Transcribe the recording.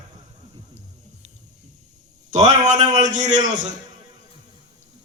તોય મને વળગી રહેલો છે.